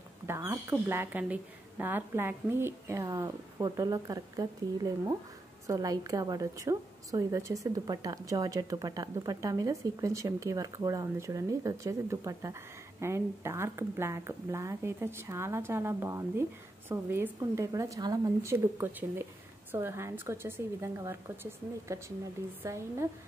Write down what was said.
Dark black అండి. Dark బ్లాక్ని ఫోటోలో కరెక్ట్గా తీయలేము, సో లైట్గా పడవచ్చు. సో ఇది వచ్చేసి దుపట్టా, జార్జెట్ దుపట్టా. దుపట్టా మీద సీక్వెన్స్ చెమ్కీ వర్క్ కూడా ఉంది చూడండి. ఇది వచ్చేసి dupatta and dark black. Black అయితే చాలా చాలా బాగుంది. సో వేసుకుంటే కూడా చాలా మంచి లుక్ వచ్చింది. సో హ్యాండ్స్కి వచ్చేసి ఈ విధంగా వర్క్ వచ్చేసింది. ఇక్కడ చిన్న డిజైన్.